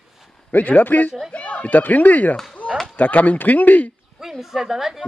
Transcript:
Oui, tu l'as prise. Mais t'as pris une bille là. T'as quand même pris une bille. Oui, mais c'est celle dans la ligne.